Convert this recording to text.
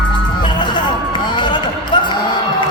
잘한다. 잘한다. 박수.